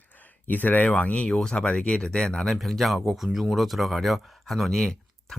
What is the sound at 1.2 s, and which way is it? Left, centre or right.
Speech, centre.